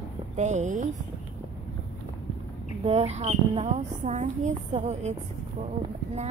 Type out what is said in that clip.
Day. They have no sun here, so it's cold now.